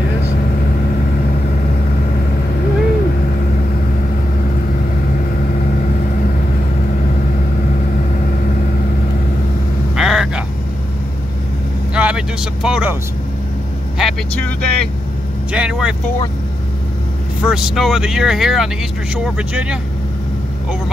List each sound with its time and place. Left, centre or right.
9.9 s vehicle: centre
11.9 s a sound: centre
13.9 s speech: centre
17.5 s speech: centre